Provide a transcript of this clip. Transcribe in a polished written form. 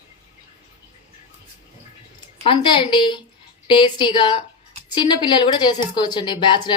అంతే అండి, టేస్టీగా చిన్న పిల్లలు కూడా చేసేసుకోవచ్చండి. బ్యాచిలర్.